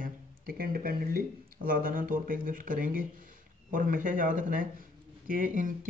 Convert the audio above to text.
हैं, ठीक है, इंडिपेंडेंटली आज़ादाना तौर पे एग्जिस्ट करेंगे। और हमेशा याद रखना है कि इनकी।